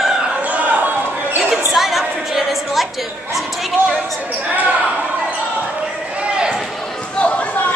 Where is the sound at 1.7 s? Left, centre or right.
Centre.